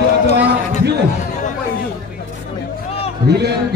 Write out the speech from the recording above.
Ada William.